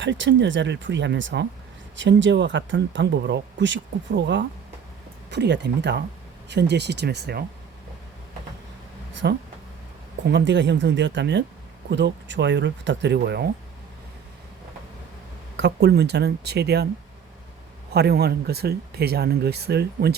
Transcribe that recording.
8,000여 자를 풀이하면서 현재와 같은 방법으로 99%가 풀이가 됩니다. 현재 시점에서요. 그래서 공감대가 형성되었다면 구독, 좋아요를 부탁드리고요. 각골 문자는 최대한 활용하는 것을 배제하는 것을 원칙.